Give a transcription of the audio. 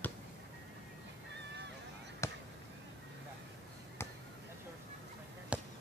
So high. Yeah. That's yours. Right here.